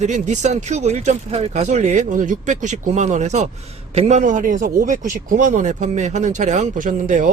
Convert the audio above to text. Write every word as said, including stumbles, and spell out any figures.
드린 닛산 큐브 일 점 팔 가솔린 오늘 육백구십구만 원에서 백만 원 할인해서 오백구십구만 원에 판매하는 차량 보셨는데요.